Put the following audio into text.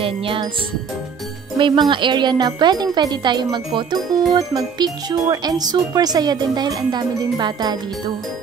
Millennials. May mga area na pwedeng-pwede tayo mag-photo booth, mag-picture, and super saya din dahil ang dami din bata dito.